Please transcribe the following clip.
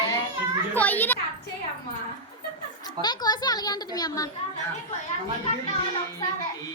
కొయ్యిరా. ఏ కోసి అలాగే అంటది మీ అమ్మ.